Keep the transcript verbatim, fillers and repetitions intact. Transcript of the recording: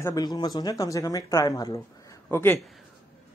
ऐसा बिल्कुल मत सोचना, कम से कम एक ट्राई मार लो। ओके।